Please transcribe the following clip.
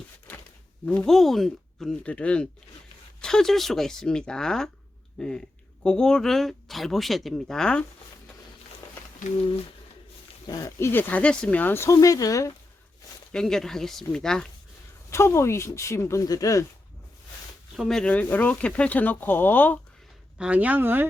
무거운 분들은 처질 수가 있습니다. 예, 그거를 잘 보셔야 됩니다. 자, 이제 다 됐으면 소매를 연결을 하겠습니다. 초보이신 분들은 소매를 이렇게 펼쳐 놓고 방향을